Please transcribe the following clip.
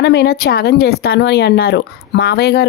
ప్రాణమైన త్యాగం చేస్తాను అని అన్నారు. మావయ్య గారు.